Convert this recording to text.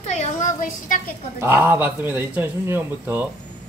영업을 시작했거든요. 아, 맞습니다. 2016년부터.